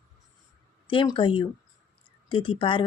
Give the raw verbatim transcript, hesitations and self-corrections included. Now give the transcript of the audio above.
તેમ કહ્યું. તેથી પાર્વતી.